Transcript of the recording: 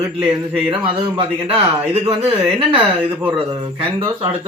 வீட்டில் இருந்து செய்கிறோம். அதுவும் பார்த்தீங்கன்னா இதுக்கு வந்து என்னென்ன இது போடுறது? கேண்டோஸ் அடுத்து.